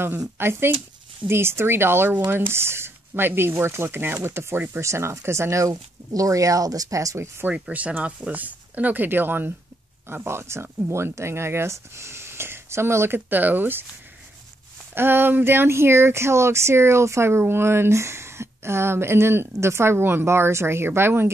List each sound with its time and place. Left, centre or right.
0.4 s speech: right
7.7 s speech: right
13.3 s speech: right
15.0 s speech: right